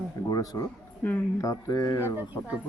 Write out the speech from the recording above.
গোৰেশ্বৰত। তাতে সত্ৰ।